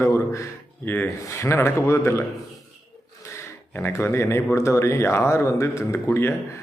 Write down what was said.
ஒரு என்ன நடக்க போதோ தெரில. எனக்கு வந்து என்னை பொறுத்தவரையும் யார் வந்து இந்த கூடிய.